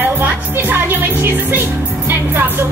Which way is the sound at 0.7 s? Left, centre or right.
Right.